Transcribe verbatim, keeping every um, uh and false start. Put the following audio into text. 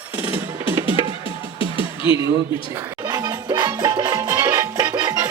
गेली हो बिचारी.